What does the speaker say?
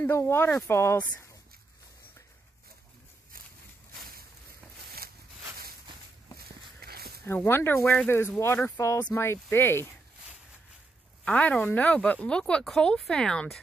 The waterfalls. I wonder where those waterfalls might be. I don't know, but look what Cole found.